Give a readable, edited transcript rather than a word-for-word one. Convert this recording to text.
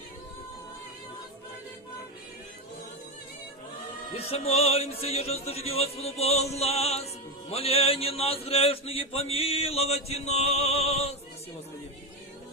Еще молимся, еже услышати Господу Богу глас моления нас грешных и помиловати нас. Спаси, Господи.